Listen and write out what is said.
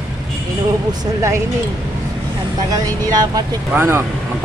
Inubos ng lining. Ang tagal na hindi napacheck. Paano?